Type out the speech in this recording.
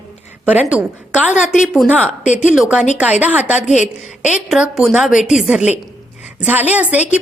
परंतु काल रात्री पुन्हा तेथील लोकांनी कायदा हातात घेत एक ट्रक पुन्हा वेठीस धरले. झाले असे की